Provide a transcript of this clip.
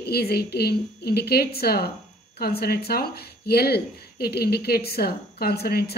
Is it indicates a consonant sound. L, it indicates a consonant.